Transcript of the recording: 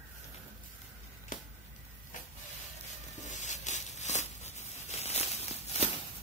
(no speech)